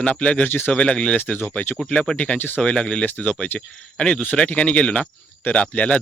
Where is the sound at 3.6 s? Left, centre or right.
Centre.